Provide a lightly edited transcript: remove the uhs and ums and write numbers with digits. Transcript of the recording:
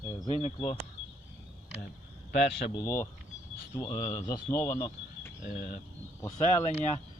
Виникло, перше було засновано поселення.